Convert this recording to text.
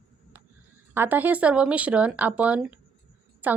आता हे सर्व मिश्रण आपण चांगलं.